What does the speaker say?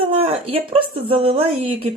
Я просто залила її.